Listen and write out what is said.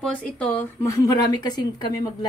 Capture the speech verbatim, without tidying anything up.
Tapos ito, marami kasing kami magla.